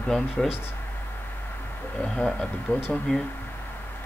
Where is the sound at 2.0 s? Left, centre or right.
Centre.